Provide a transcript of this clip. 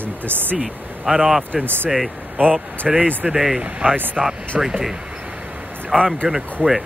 And deceit. I'd often say, oh, today's the day I stop drinking. I'm gonna quit.